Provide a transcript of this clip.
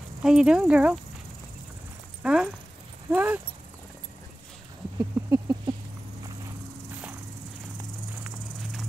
How you doing, girl? Huh? Huh?